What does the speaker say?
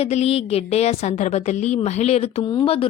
ಗೆಡ್ಡೆಯ ಸಂದರ್ಭದಲ್ಲಿ ಮಹಿಳೆಯರು ತುಂಬ.